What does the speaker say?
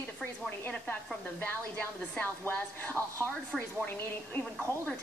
The freeze warning in effect from the valley down to the southwest. A hard freeze warning meaning even colder.